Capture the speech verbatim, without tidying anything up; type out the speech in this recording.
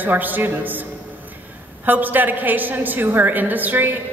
To our students. Hope's dedication to her industry.